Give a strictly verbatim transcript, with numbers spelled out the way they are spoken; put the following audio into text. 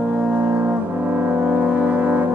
(no speech)